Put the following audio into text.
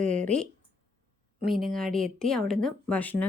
കയറി മീനങ്ങാടി എത്തി. അവിടുന്ന് ഭക്ഷണം.